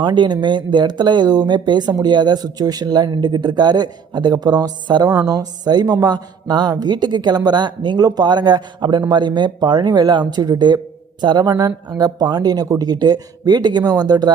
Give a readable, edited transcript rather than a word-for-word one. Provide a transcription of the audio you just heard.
பாண்டியனுமே இந்த இடத்துல எதுவுமே பேச முடியாத சுச்சுவேஷனில் நின்றுக்கிட்டு இருக்காரு. அதுக்கப்புறம் சரவணனும் சரி மாமா நான் வீட்டுக்கு கிளம்புறேன், நீங்களும் பாருங்கள் அப்படின்னு மாதிரியுமே பழனிவேலை அனுப்பிச்சி விட்டுட்டு சரவணன் அங்கே பாண்டியனை கூட்டிக்கிட்டு வீட்டுக்குமே வந்துடுறாரு.